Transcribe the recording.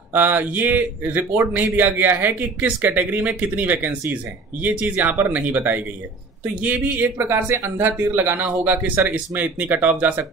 ये रिपोर्ट नहीं दिया गया है कि किस कैटेगरी में कितनी वैकेंसीज हैं, ये चीज़ यहाँ पर नहीं बताई गई है। तो ये भी एक प्रकार से अंधा तीर लगाना होगा कि सर इसमें इतनी कट ऑफ जा सकती।